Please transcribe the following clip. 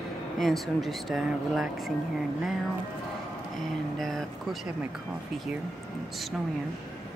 And so I'm just relaxing here now. And of course I have my coffee here. It's snowing out.